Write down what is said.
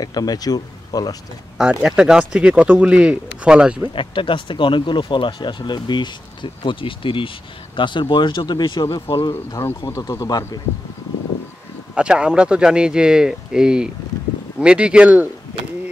একটা ম্যাচিউর ফল আসতে। আর একটা গাছ থেকে কতগুলি ফল আসবে? একটা গাছ থেকে অনেকগুলো ফল আসে আসলে, 20, 25, 30। গাছের বয়স যত বেশি হবে ফল ধারণ ক্ষমতা তত বাড়বে। আচ্ছা, আমরা তো জানি যে এই মেডিকেল